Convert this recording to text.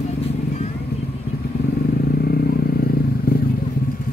(no speech)